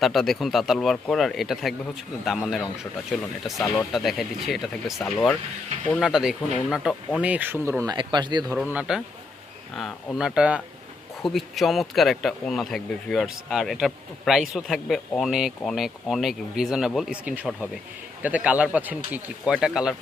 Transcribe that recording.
তাটা দেখুন তাতাল ওয়ার্ক করা, আর এটা থাকবে হচ্ছে দামানের অংশটা। চলুন এটা সালোয়ারটা দেখাই দিচ্ছি। এটা থাকবে সালোয়ার। ওড়নাটা দেখুন, ওড়নাটা অনেক সুন্দর ওড়না। এক পাশ দিয়ে ধরো ওড়নাটা, ওড়নাটা খুবই চমৎকার একটা ওড়না থাকবে ভিউয়ার্স। আর এটা প্রাইসও থাকবে অনেক অনেক অনেক রিজনেবল। স্ক্রিনশট হবে। এটাতে কালার পাচ্ছেন কি কি, কয়টা কালার?